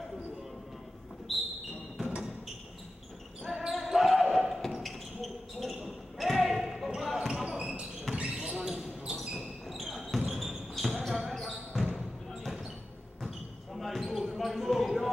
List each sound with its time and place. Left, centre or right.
1.3 s a sound: centre
3.4 s basketball bounce: centre
7.5 s basketball bounce: right
8.6 s basketball bounce: centre
9.7 s basketball bounce: centre
13.7 s basketball bounce: centre